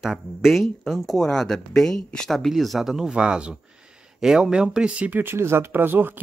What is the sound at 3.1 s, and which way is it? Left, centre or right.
Speech, right.